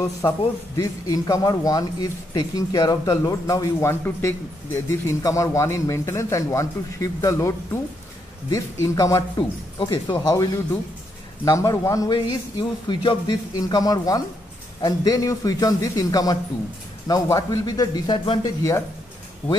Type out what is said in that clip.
So suppose this incomer 1 is taking care of the load. Now you want to take this incomer 1 in maintenance and want to shift the load to this incomer 2. Okay, so how will you do? Number one way is you switch off this incomer 1 and then you switch on this incomer 2. Now what will be the disadvantage here?